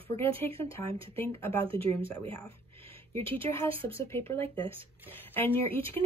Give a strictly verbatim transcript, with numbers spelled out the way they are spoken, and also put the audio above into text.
We're gonna take some time to think about the dreams that we have. Your teacher has slips of paper like this, and you're each gonna